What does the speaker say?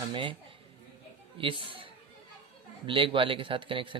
हमें इस ब्लैक वाले के साथ कनेक्शन।